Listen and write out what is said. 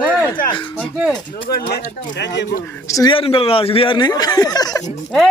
శ్రీహరిని పిలవరా, శ్రీహరిని.